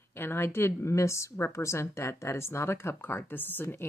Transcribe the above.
And I did misrepresent that. That is not a cup card. This is an